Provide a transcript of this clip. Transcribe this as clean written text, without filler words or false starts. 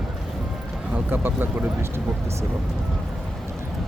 হালকা পাতলা করে বৃষ্টি পড়তেছিল।